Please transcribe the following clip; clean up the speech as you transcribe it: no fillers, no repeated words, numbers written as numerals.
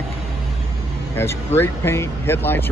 Has great paint. Headlights